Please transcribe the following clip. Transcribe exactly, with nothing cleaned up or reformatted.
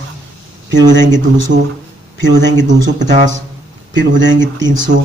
फिर हो जाएंगे दो सौ, फिर हो जाएंगे दो सौ पचास, फिर हो जाएंगे तीन सौ।